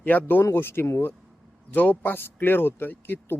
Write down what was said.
या दोन गोष्टीमुळं जवळपास क्लिअर होतं की.